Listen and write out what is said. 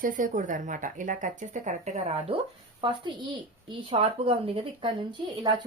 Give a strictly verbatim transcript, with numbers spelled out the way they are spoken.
చేసేయకూడదు అనమాట. ఇలా కట్ చేస్తే కరెక్ట్ గా రాదు. ఫస్ట్ ఈ ఈ షార్ప్ గా ఉంది కదా, ఇక్కడ నుంచి ఇలా.